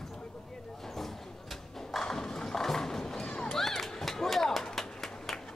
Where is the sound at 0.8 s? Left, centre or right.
Centre.